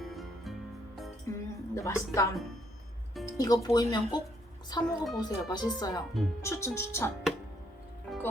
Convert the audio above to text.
근데 맛있다. 이거 보이면 꼭 사 먹어보세요. 맛있어요. 추천 추천.